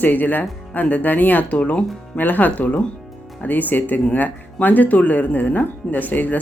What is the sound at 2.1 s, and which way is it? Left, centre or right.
Speech, left.